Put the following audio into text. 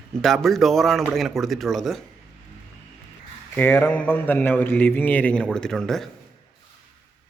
Double ഡോറാണ് ഇവിടെ ഇങ്ങനെ കൊടുത്തിട്ടുള്ളത്. കയറുമ്പം തന്നെ ഒരു ലിവിങ് ഏരിയ ഇങ്ങനെ കൊടുത്തിട്ടുണ്ട്.